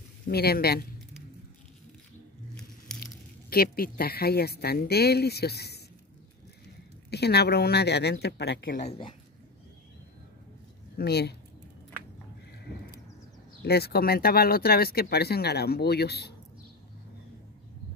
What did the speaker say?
Miren, vean. Qué pitahayas tan deliciosas. Dejen abro una de adentro para que las vean. Miren. Les comentaba la otra vez que parecen garambullos.